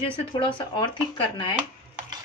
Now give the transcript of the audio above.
जैसे थोड़ा सा और थिक करना है।